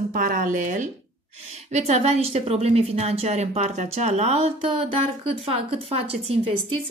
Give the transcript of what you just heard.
În paralel. Veți avea niște probleme financiare în partea cealaltă, dar cât faceți, investiți.